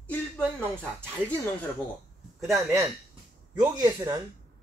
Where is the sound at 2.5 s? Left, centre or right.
Centre.